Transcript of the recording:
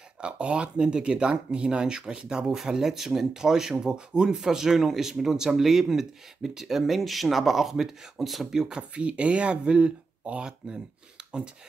Ordnende Gedanken hineinsprechen, da wo Verletzung, Enttäuschung, wo Unversöhnung ist mit unserem Leben, mit Menschen, aber auch mit unserer Biografie. Er will ordnen. Und